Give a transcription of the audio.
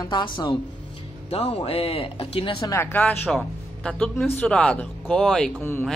Alimentação. Então, aqui nessa minha caixa, ó, tá tudo misturado. Koi com.